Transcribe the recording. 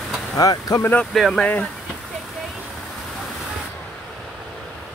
All right, coming up there, man.